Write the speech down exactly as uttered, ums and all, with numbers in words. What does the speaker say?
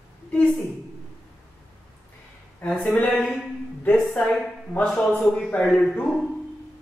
D C. And similarly, this side must also be parallel to